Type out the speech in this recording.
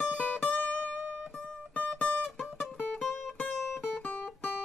(no speech)